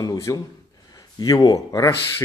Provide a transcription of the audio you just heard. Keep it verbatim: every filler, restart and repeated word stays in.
Санузел. Его расширили.